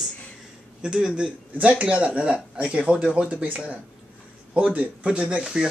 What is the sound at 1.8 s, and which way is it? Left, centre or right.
Speech, right.